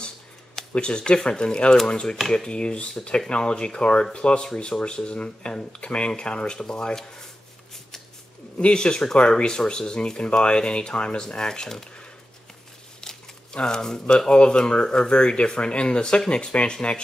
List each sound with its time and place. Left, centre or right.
0.7 s speech: left
8.5 s speech: left
13.0 s speech: centre